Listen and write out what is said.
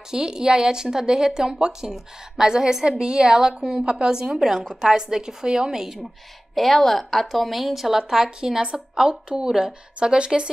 Aqui e aí a tinta derreteu um pouquinho. Mas eu recebi ela com um papelzinho branco, tá? Esse daqui fui eu mesmo. Ela, atualmente, ela tá aqui nessa altura. Só que eu esqueci.